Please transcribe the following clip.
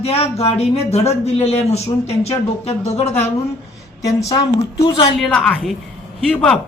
गाडीने धडक दिलेल्या नसून त्यांच्या डोक्यात दगड घालून त्यांचा मृत्यू झालेला आहे. ही बाब.